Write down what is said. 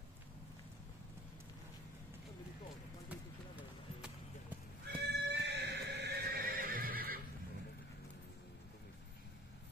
Poi mi ricordo quando io cucinavo. Sono molto più domestici.